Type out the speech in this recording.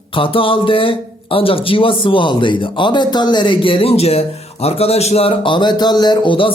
Katı halde ancak civa sıvı haldeydi. Ametallere gelince arkadaşlar, ametaller oda